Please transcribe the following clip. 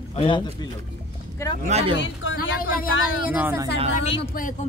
Allá te pilo. Creo que No hay, viejo. No, la Diana viviendo en San Salvador no puede comprar.